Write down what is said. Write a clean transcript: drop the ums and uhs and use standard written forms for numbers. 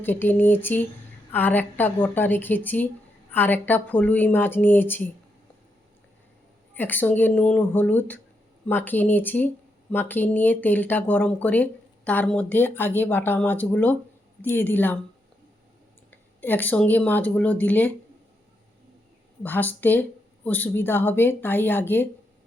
কেটে নিয়েছি, আর একটা গোটা রেখেছি, আর একটা ফলুই মাছ নিয়েছি। একসঙ্গে নুন হলুদ মাখিয়ে নিয়েছি। মাখিয়ে নিয়ে তেলটা গরম করে তার মধ্যে আগে বাটা মাছগুলো দিয়ে দিলাম। একসঙ্গে মাছগুলো দিলে ভাজতে অসুবিধা হবে, তাই আগে।